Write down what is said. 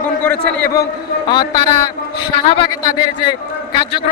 করেছেন এবং তারা শাহবাগে তাদের যে কার্যক্রম।